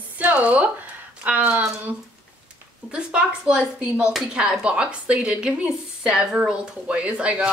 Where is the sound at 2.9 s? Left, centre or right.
Centre.